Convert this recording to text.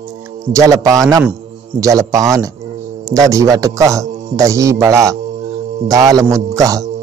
जलपानम जलपान। दधिवटकः दही बड़ा। दालमुद्गः।